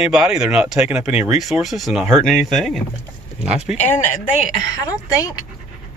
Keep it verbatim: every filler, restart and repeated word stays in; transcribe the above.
Anybody. They're not taking up any resources and not hurting anything. And nice people. And they, I don't think.